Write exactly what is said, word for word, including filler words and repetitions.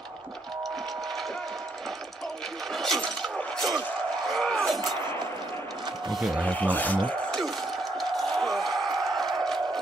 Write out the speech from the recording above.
Okay, I have no ammo.